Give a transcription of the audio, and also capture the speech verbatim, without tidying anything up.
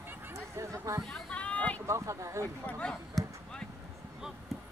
Zeg maar, elke bal gaat naar hun.